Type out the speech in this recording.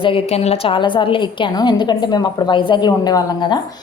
ఎక్కాను, ఇలా చాలాసార్లు ఎక్కాను. ఎందుకంటే మేము అప్పుడు వైజాగ్లో ఉండేవాళ్ళం కదా.